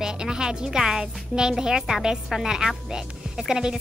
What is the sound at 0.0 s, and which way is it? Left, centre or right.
Speech, centre.